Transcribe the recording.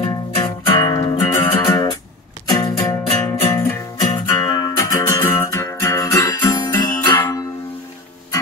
(no speech)